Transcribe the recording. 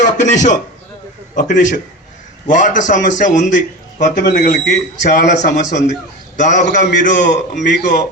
ఒక్క నిమిషం, ఒక్క నిమిషం. వాటర్ సమస్య ఉంది, కొత్త మినగలకి చాలా సమస్య ఉంది. దాదాపుగా మీకు.